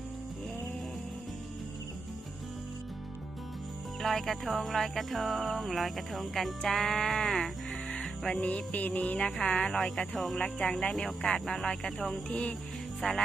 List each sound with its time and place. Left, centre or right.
4.0 s music: centre
6.6 s speech: centre
8.4 s music: left
9.7 s speech: centre
12.3 s speech: centre
13.0 s music: centre